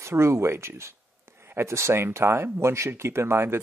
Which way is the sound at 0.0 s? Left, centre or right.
Right.